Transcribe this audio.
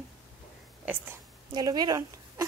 Este, ya lo vieron.